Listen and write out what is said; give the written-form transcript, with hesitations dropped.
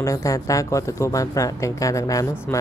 ដឹងថាតើគាត់ទទួលបានប្រាក់ទាំងការទាំងដើមនោះស្មើ